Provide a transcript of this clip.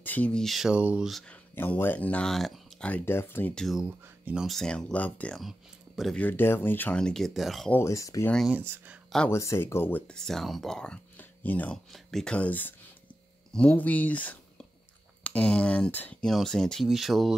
TV shows and whatnot. I definitely do, you know what I'm saying, love them. But if you're definitely trying to get that whole experience, I would say go with the sound bar, you know, because movies and, you know what I'm saying, TV shows.